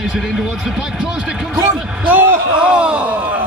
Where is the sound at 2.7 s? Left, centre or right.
Centre.